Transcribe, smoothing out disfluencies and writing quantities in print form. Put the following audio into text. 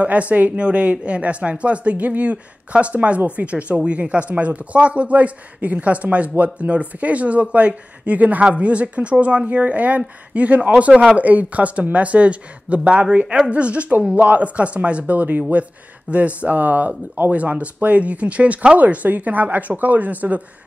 S8, Note 8, and S9 Plus, they give you customizable features. So you can customize what the clock looks like, you can customize what the notifications look like, you can have music controls on here, and you can also have a custom message, the battery. There's just a lot of customizability with this always on display. You can change colors, so you can have actual colors instead of